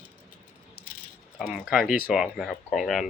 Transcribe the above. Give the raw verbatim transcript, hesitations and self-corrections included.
ทำข้างที่สองนะครับของงาน